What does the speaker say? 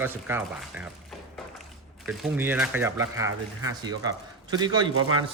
99 บาทนะครับ เป็นพรุ่งนี้นะขยับราคาเป็น 5499ชุดนี้ก็อยู่ประมาณ